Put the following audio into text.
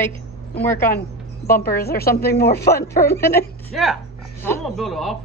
And work on bumpers or something more fun for a minute. Yeah, I'm gonna build an off.